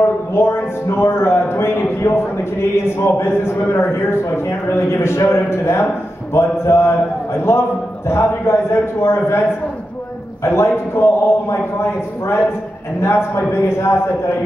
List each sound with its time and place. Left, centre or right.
0.3 s a man's voice: left
10.4 s a man's voice: left